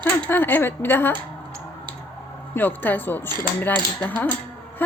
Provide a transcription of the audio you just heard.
Evet, bir daha. Yok, ters oldu. Şuradan birazcık daha.